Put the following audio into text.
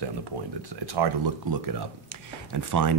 The point. It's hard to look it up and find.